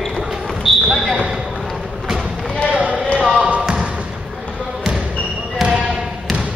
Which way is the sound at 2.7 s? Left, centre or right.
Right.